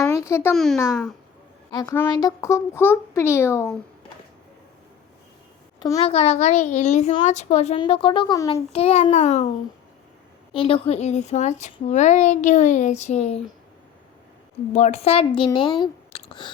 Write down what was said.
আমি খেতাম না, এখন আমার এটা খুব খুব প্রিয়। তোমরা কারা কারা ইলিশ মাছ পছন্দ করো কমেন্টে জানাও। এই দেখো ইলিশ মাছ পুরো রেডি হয়ে গেছে। বর্ষার দিনে।